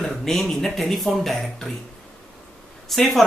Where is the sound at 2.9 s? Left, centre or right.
Centre.